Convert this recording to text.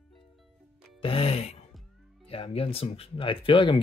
Dang. Yeah, I'm getting some, I feel like I'm